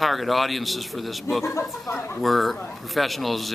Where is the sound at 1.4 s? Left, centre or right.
Left.